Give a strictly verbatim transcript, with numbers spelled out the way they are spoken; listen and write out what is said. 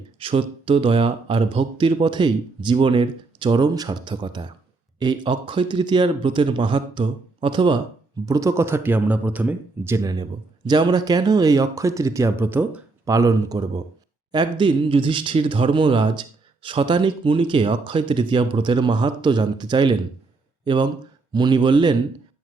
সত্য, দয়া আর ভক্তির পথেই জীবনের চরম সার্থকতা। এই অক্ষয় তৃতীয়ার ব্রতের মাহাত্ম্য অথবা ব্রত কথাটি আমরা প্রথমে জেনে নেব যে আমরা কেন এই অক্ষয় তৃতীয়া ব্রত পালন করব। একদিন যুধিষ্ঠির ধর্মরাজ শতানিক মুনিকে অক্ষয় তৃতীয়া ব্রতের মাহাত্ম্য জানতে চাইলেন এবং মুনি বললেন,